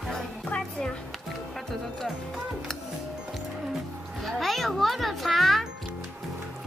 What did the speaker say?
筷子呀？筷子在这。还有火腿肠。